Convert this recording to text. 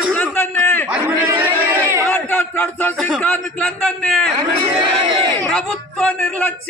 కార్మికులందరినీ, contract outsourcing కార్మికులందరినీ ప్రభుత్వ నిర్లక్ష్యం.